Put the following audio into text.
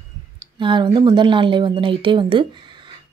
நான் வந்து முதல் நாள்லேயே வந்து நைட்டே வந்து.